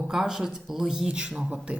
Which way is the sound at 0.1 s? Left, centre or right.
Centre.